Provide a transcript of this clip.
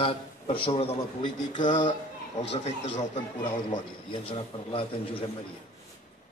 Per sobre de la política els efectes del temporal Glòria, i ens n'ha parlat en Josep Maria.